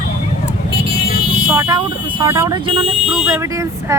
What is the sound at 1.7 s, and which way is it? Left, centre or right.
Speech, centre.